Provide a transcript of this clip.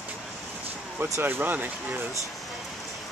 What's ironic is